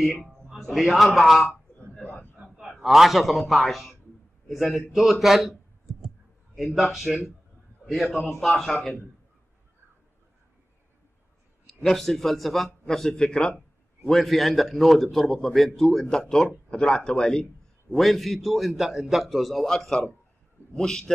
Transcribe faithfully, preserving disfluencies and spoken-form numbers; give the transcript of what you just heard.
اللي هي أربعة عشرة ثمانية عشر. إذا ال total induction هي ثمانية عشر هنري. نفس الفلسفة، نفس الفكرة. وين في عندك node بتربط ما بين two inductor هدول على التوالي، وين في two inductors أو أكثر. مشترك.